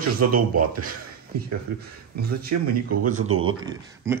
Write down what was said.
Задовбати. Я говорю, ну зачем мені когось задовбати? От ми,